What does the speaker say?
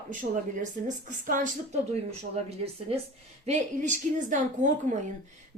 Yapmış olabilirsiniz. Kıskançlık da duymuş olabilirsiniz ve ilişkinizden korkmayın.